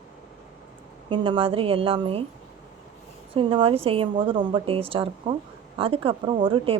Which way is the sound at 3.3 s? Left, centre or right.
Right.